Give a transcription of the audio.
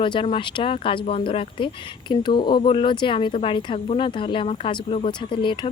রোজার মাসটা কাজ বন্ধ রাখতে, কিন্তু ও বলল যে আমি তো বাড়ি থাকবো না, তাহলে আমার কাজগুলো গোছাতে লেট হবে।